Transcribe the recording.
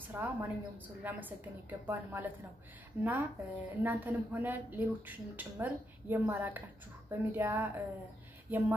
ስራ ማንኛውም ሰው ሊያመሰግን ይገባል ማለት ነው። እና እናንተንም ሆነ ሌሎችንም ጭምር የማላቃችሁ በሚዲያ።